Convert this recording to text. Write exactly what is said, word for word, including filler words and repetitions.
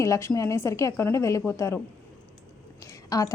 లక్ష్మి అనేసరికి అక్కడ నుండి వెళ్ళిపోతారు. ఆ.